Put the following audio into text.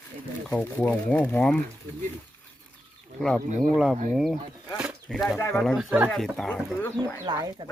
ข้าวคั่วหัวหอม ลาบหมูลาบหมู นี่ครับกำลังโสกีตาครับ หลาย